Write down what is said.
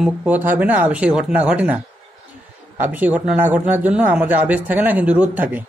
মুখ হবে না, আবেশের ঘটনা ঘটে না। আবেশের ঘটনা না ঘটনার জন্য আমাদের আবেশ থাকে না, কিন্তু রোধ থাকে।